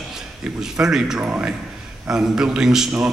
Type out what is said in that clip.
It was very dry, and buildings started.